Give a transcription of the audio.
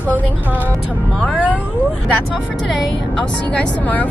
Clothing haul tomorrow. That's all for today. I'll see you guys tomorrow.